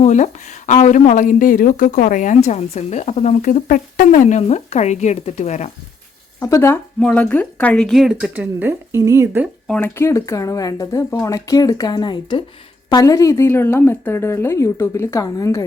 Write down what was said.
മൂലം ആ ഒരു മുളകിന്റെ എരിവൊക്കെ കുറയാൻ ചാൻസ് ഉണ്ട്. അപ്പോൾ നമുക്കിത് പെട്ടെന്ന് തന്നെ ഒന്ന് കഴുകിയെടുത്തിട്ട് വരാം. അപ്പോൾ ഇതാ മുളക് കഴുകിയെടുത്തിട്ടുണ്ട്. ഇനി ഇത് ഉണക്കിയെടുക്കുകയാണ് വേണ്ടത്. അപ്പോൾ ഉണക്കിയെടുക്കാനായിട്ട് പല രീതിയിലുള്ള മെത്തേഡുകൾ യൂട്യൂബിൽ കാണാൻ കഴിയും.